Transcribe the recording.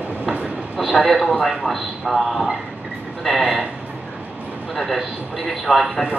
ご乗車ありがとうございました。船です。降り口は左側。